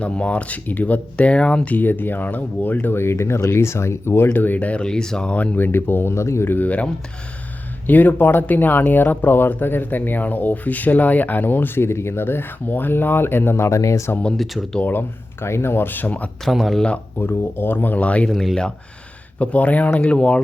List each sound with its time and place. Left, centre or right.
0.0 s speech: left
2.9 s speech: left
4.3 s speech: left
4.8 s speech: centre
5.3 s speech: left
5.5 s speech: left
6.5 s speech: left
7.9 s speech: left
14.8 s speech: left
15.4 s speech: left
16.4 s speech: centre
17.2 s speech: left
18.0 s speech: left
19.4 s speech: left